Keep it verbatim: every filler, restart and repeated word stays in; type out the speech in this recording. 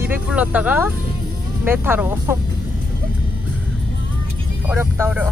이백 불렀다가 메타로. 어렵다, 어려워.